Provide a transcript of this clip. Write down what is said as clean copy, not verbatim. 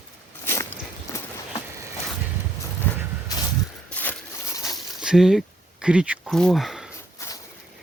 Це Крічко.